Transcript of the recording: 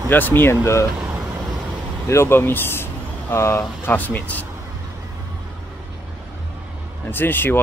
Just me and the little Burmese classmates. And since she